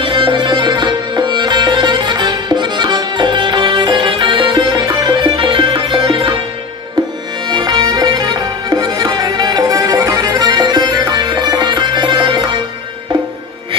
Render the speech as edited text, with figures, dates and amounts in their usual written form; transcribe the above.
(no speech)